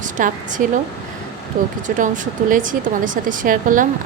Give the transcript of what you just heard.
Staff ছিল, তো কিছুটা অংশ তুলেছি, তোমাদের সাথে শেয়ার করলাম।